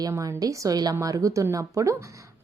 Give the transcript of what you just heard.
అండి. సో ఇలా మరుగుతున్నప్పుడు.